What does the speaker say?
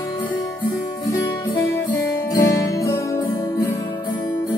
(no speech)